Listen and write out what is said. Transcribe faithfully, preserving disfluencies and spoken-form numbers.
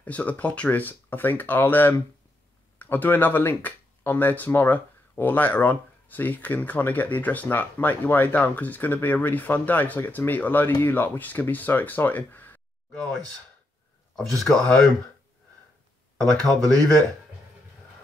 It's at the Potteries, I think. I'll um, I'll do another link on there tomorrow or later on, so you can kind of get the address and that. Make your way down, because it's going to be a really fun day, because I get to meet a load of you lot, which is going to be so exciting. Guys, I've just got home and I can't believe it.